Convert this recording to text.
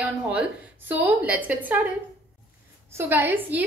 On haul. So let's get started. So guys, ये